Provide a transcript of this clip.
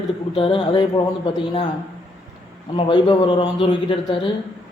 எடுத்து கொடுத்தாரு. அதே போல் வந்து பார்த்திங்கன்னா நம்ம வைபவ் அரோரா வந்து ஒரு விக்கெட் எடுத்தார்.